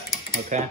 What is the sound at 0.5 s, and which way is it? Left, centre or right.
Speech, right.